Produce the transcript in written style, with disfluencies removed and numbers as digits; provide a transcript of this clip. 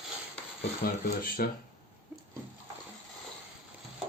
Bakın arkadaşlar.